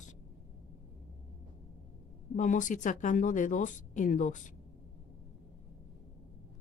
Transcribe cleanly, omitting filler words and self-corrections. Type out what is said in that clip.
Vamos a ir sacando de 2 en 2.